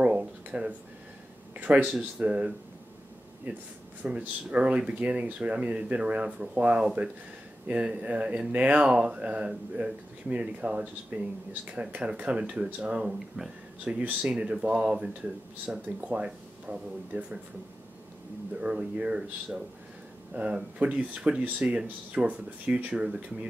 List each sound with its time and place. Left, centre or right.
0.0 s a sound: right
1.6 s speech: right
1.9 s speech: right
3.5 s speech: right
18.6 s speech: right